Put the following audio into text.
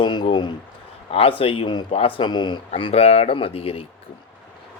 ஓங்கும். ஆசையும் பாசமும் அன்றாடம் அதிகரிக்கும்.